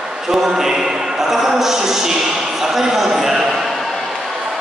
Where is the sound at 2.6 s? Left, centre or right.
Centre.